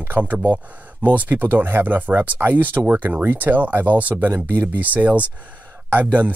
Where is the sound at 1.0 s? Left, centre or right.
Right.